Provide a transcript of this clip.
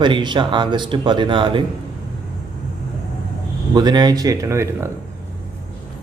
പരീക്ഷ ആഗസ്റ്റ് 14 ബുധനാഴ്ചയായിട്ടാണ് വരുന്നത്.